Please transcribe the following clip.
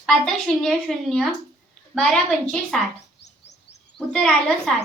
5 0 0, 12 पंचे 60. उत्तर आलं 60.